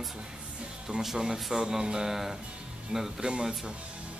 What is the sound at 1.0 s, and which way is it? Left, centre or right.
Speech, centre.